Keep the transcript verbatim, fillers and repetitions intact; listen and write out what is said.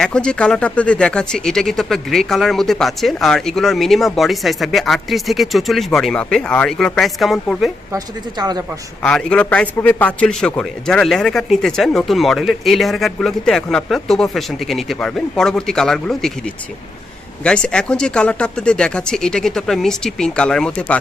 এখন যে কালারটা আপনাদের দেখাচ্ছি, এটা কিন্তু আপনার গ্রে কালারের মধ্যে পাচ্ছেন। আর এগুলোর minimum body size থাকবে আটত্রিশ থেকে চৌচল্লিশ বডি মাপে। আর এগুলোর প্রাইস কেমন পড়বে? প্রাইসটা দিচ্ছে চার হাজার পাঁচশো। আর এগুলোর প্রাইস পড়বে পাঁচচল্লিশশো করে। যারা লেহেঙ্গা কাট নিতে চান নতুন মডেলের, এই লেহেঙ্গা কাটগুলো কিন্তু এখন আপনারা তোবা ফ্যাশন থেকে নিতে পারবেন। পরবর্তী কালারগুলো দেখিয়ে দিচ্ছি। গাইস, এখন যে কালারটা আপনাদের দেখাচ্ছি, এটা কিন্তু আপনার মিষ্টি পিঙ্ক কালারের মধ্যে পাচ্ছেন।